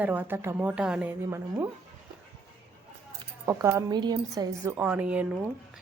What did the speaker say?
తర్వాత టమోటా అనేది మనము ఒక medium size onion.